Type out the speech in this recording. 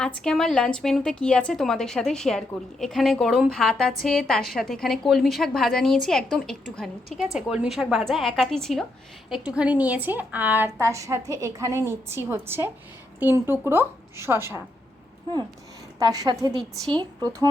আজকে আমার লাঞ্চ মেনুতে কী আছে তোমাদের সাথে শেয়ার করি। এখানে গরম ভাত আছে, তার সাথে এখানে কলমি শাক ভাজা নিয়েছি, একদম একটুখানি, ঠিক আছে? কলমি শাক ভাজা একাটি ছিল, একটুখানি নিয়েছি। আর তার সাথে এখানে নিচ্ছি হচ্ছে 3 টুকরো শসা। তার সাথে দিচ্ছি প্রথম।